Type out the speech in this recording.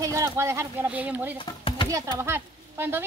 Yo la voy a dejar porque yo la vi bien bonita. Me fui a trabajar. Cuando vi